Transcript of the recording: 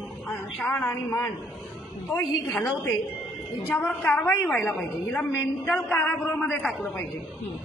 शान आणि मान तो ही घालवते. हिच्यावर कारवाई व्हायला पाहिजे. हिला मेंटल कारागृहामध्ये टाकलं पाहिजे.